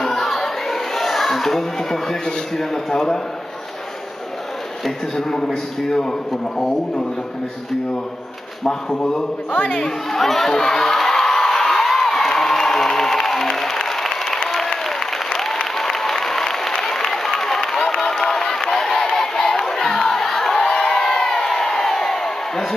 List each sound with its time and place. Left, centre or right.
0.0 s a sound: centre
4.8 s speech: centre
8.6 s speech: centre
10.2 s crowd: centre
16.8 s applause: centre
18.3 s crowd: centre